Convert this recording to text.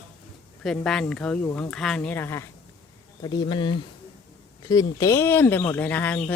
เพื่อนบ้านเขาอยู่ข้างๆนี้แหละค่ะ พอดีมัน ขึ้นเต็มไปหมดเลยนะคะเพื่อน